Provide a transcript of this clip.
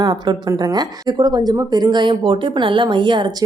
Upload பண்ணுறேங்க. இது கூட கொஞ்சமாக பெருங்காயம் போட்டு இப்போ நல்லா மைய அரைச்சி.